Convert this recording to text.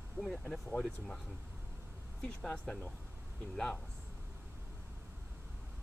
um ihnen eine Freude zu machen. Viel Spaß dann noch in Laos.